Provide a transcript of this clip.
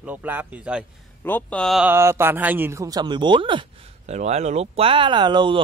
Lốp láp thì dày. Lốp toàn 2014 rồi. Phải nói là lốp quá là lâu rồi.